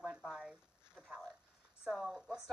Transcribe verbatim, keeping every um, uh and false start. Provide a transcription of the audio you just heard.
Went by the palette. So let's start.